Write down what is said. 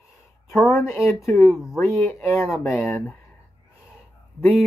Turn into Reaniman. The